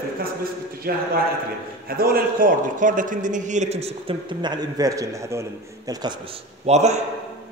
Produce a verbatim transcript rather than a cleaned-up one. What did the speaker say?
ال cusps باتجاه ال right atrium. هذول ال chordae ال chordae tendineae هي اللي بتمسك، تمنع ال inversion لهذول لل cusps. واضح؟